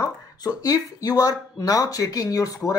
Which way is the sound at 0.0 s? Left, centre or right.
Left.